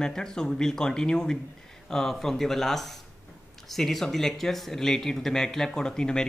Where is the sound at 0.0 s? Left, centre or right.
Centre.